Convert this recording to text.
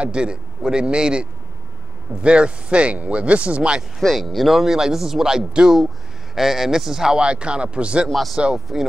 Did it, where they made it their thing, where this is my thing, you know what I mean? Like, this is what I do, and this is how I kind of present myself,